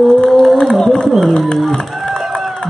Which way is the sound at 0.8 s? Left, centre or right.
Centre.